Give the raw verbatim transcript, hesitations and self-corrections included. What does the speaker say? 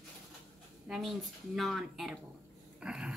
That means non-edible.